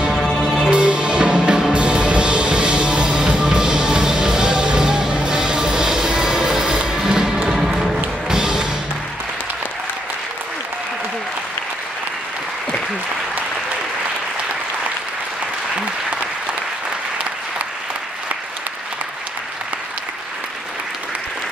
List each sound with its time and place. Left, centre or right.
0.1 s music: centre
0.7 s music: right
7.5 s music: centre
8.3 s music: centre